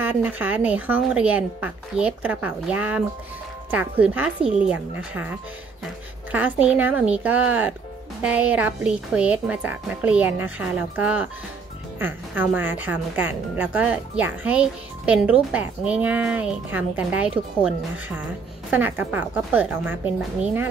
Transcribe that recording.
นะคะในห้องเรียนปักเย็บกระเป๋าย่าม จากผืนผ้าสี่เหลี่ยมนะคะ คลาสนี้นะมามีก็ได้รับ request มาจากนักเรียนนะคะแล้วก็ เอามาทำกัน แล้วก็อยากให้เป็นรูปแบบง่ายๆทำกันได้ทุกคนนะคะลักษณะกระเป๋าก็เปิดออกมาเป็นแบบนี้นะ